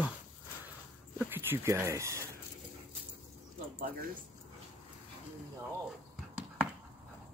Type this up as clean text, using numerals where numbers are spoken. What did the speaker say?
Look at you guys. Little buggers. No.